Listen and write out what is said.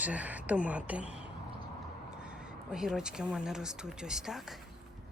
Томати. Огірочки у мене ростуть ось так.